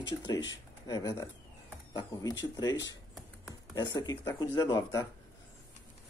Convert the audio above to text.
23, é verdade. Tá com 23. Essa aqui que tá com 19, tá?